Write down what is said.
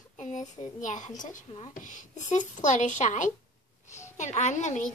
And this is, yeah, Sunset Shimmer. This is Fluttershy. And I'm the mini.